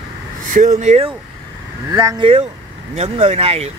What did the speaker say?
Xương yếu, răng yếu, những người này.